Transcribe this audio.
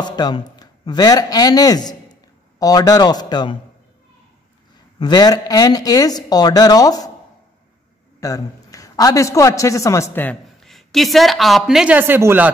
Term, where n is order of term, where n is order of term. अब इसको अच्छे से समझते हैं कि सर आपने जैसे बोला।